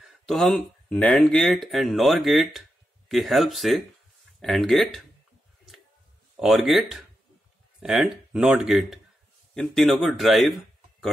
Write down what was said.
तो हम NAND gate and NOR gate की हेल्प से AND gate, OR gate and NOT gate, इन तीनों को ड्राइव कर।